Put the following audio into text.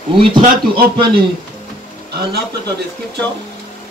We try to open an aspect of the scripture.